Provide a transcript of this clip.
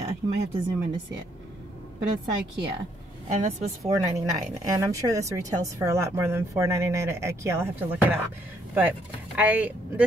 You might have to zoom in to see it, but it's IKEA. And this was $4.99, and I'm sure this retails for a lot more than $4.99 at IKEA. I'll have to look it up. But this